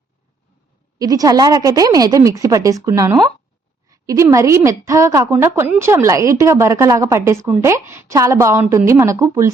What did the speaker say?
ఇది చల్లారాకైతే నేనైతే మిక్సీ పట్టేసుకున్నాను. ఇది మరీ మెత్తగా కాకుండా కొంచెం లైట్గా బరకలాగా పట్టేసుకుంటే చాలా బాగుంటుంది మనకు పులుసు.